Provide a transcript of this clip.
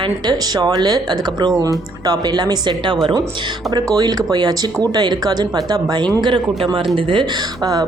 Pant, Shalu, அதுக்கப்புறம் top எல்லாமே செட்டாக வரும். அப்புறம் கோயிலுக்கு போயாச்சு. கூட்டம் இருக்காதுன்னு பார்த்தா பயங்கர கூட்டமாக இருந்தது.